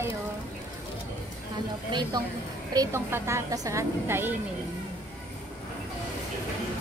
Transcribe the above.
Tayo. Ano, pritong patatas ang ating kainin.